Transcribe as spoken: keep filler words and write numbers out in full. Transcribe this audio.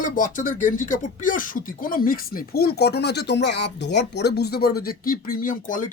বাচ্চাদের গেঞ্জি কাপড়, পিওর সুতি, কোনো মিক্স নেই, ফুল কটন আছে। তোমরা আপ ধোয়ার পরে বুঝতে পারবে যে কি প্রিমিয়াম কোয়ালিটি।